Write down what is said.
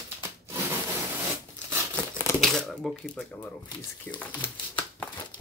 We'll keep like a little piece cute.